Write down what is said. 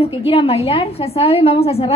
Los que quieran bailar, ya saben, vamos a cerrar.